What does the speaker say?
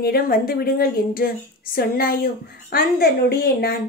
என்னிடம் வந்து விடுங்கள் என்று சொன்னாயோ அந்த நொடியை நான்.